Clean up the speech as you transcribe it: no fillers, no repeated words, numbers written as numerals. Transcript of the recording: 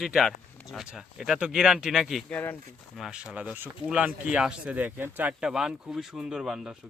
Litre. আচ্ছা, এটা তো গ্যারান্টি নাকি? গ্যারান্টি। মাশাআল্লাহ দর্শক, উলান কি আসছে দেখেন, চারটা বান খুবই সুন্দর বান দর্শক।